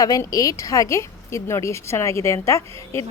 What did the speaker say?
7, 8. ಹಾಗೆ ಇದು ನೋಡಿ ಎಷ್ಟು ಚೆನ್ನಾಗಿದೆ ಅಂತ. ಇದು.